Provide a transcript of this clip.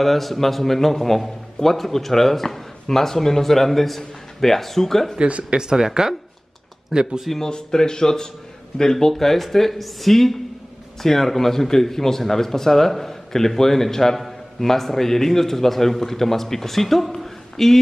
Más o menos, no, como 4 cucharadas más o menos grandes de azúcar, que es esta de acá. Le pusimos 3 shots del vodka este. Sí, siguen la recomendación que dijimos en la vez pasada, que le pueden echar más rellerindo, esto va a ser un poquito más picosito. Y